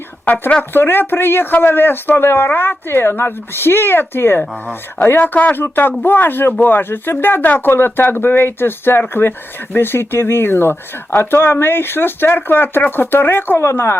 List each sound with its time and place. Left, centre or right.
0.7 s speech: left
5.2 s speech: left
13.6 s speech: left